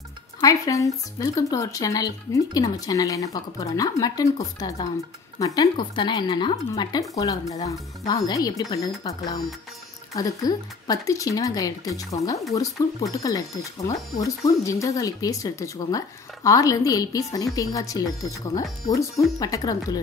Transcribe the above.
Hi friends, welcome to our channel. இன்றைக்கி நம்ம சேனலில் என்ன பார்க்க போகிறோன்னா மட்டன் குஃப்தா தான். மட்டன் குஃப்தானா என்னென்னா மட்டன் கோலா உருண்டை தான். வாங்க எப்படி பண்ணுறதுன்னு பார்க்கலாம். அதுக்கு 10 சின்ன வெங்காயம் எடுத்து வச்சுக்கோங்க. ஒரு ஸ்பூன் பொட்டுக்கடலை எடுத்து வச்சுக்கோங்க. ஒரு spoon ginger garlic paste எடுத்து வச்சுக்கோங்க. 6லேருந்து 7 பீஸ் வரையும் தேங்காய் சீல் எடுத்து வச்சுக்கோங்க. ஒரு ஸ்பூன் பட்டைக்கிராம்பு தூள்.